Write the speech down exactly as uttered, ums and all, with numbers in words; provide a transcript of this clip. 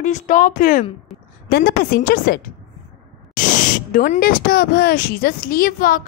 Stop him. Then the passenger said, Shh, don't disturb her. She's a sleepwalker.